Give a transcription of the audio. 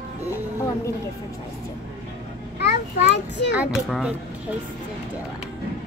Oh, I'm gonna get french fries too. I'm fries too. I'll get the quesadilla.